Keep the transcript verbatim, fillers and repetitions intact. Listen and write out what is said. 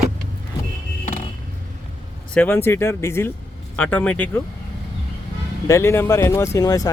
Seven seater diesel automatic, Delhi number, N O C, invoice.